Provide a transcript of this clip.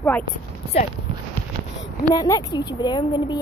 Right, so next YouTube video I'm going to be